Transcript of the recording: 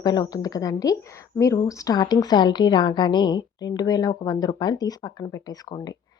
అవుతుంది కదండి. మీరు స్టార్టింగ్ శాలరీ రాగానే 2100 రూపాయలు తీసి పక్కన పెట్టేసుకోండి.